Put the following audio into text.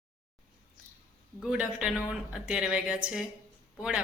Good afternoon, અત્યારે વાગ્યા છે પોણા.